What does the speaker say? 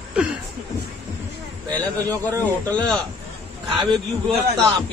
पहले तो जो करो होटल खावे की व्यवस्था।